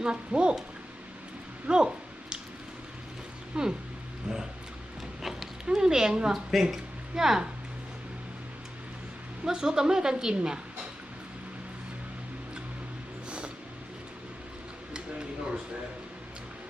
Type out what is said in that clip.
Not cook. Look. Yeah. มันยังแดงอยู่อ่ะ Pink. ย่าเมื่อสุกก็ไม่กันกินแหม่ Good thing you noticed that.